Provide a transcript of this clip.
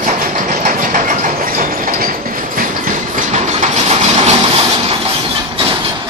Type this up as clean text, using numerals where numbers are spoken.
(no speech)